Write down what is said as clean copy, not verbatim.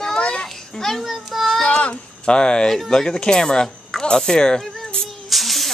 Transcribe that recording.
Mom. All right, look at the camera. Up here.